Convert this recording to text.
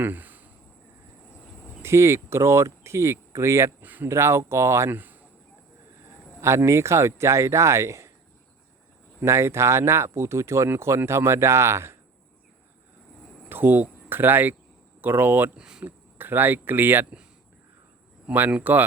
ที่โกรธที่เกลียดเราก่อน อันนี้เข้าใจได้ ในฐานะปุถุชนคนธรรมดา ถูกใครโกรธ ใครเกลียด มันก็